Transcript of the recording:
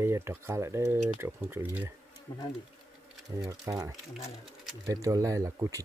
Giờ trọc cá lại đây chỗ không chỗ gì đây. Giờ cá bé tôi lại là cô chỉ.